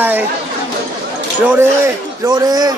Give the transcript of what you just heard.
Vô đi, vô đi.